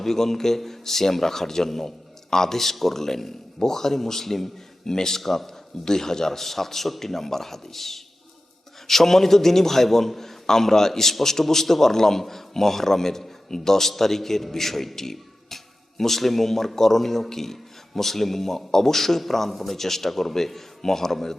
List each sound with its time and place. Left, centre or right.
0.0 s a man's voice: centre
5.2 s a man's voice: centre
5.8 s a man's voice: centre